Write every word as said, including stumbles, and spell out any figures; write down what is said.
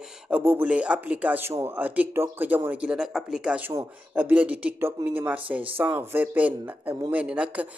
Boobule application TikTok. Jamono ji la nag application bi la di TikTok mi ngi marché sans V P N. Mu mel ni nag.